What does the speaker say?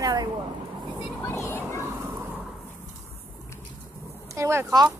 Now they work. Is anybody in there? Anyone a call?